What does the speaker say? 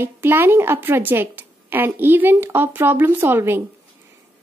Planning a project, an event or problem solving.